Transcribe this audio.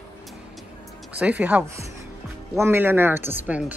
So if you have 1 million naira to spend,